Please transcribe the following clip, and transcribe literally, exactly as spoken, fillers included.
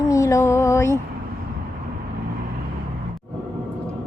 มีเลย